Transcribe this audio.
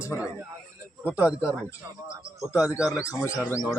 కొత్త అధికారులు వచ్చారు. కొత్త అధికారులకు సమస్య అర్థం కావడం.